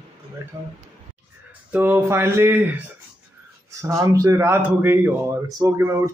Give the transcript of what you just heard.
तो बैठा हूँ। तो फाइनली शाम से रात हो गई और सो के मैं उठ।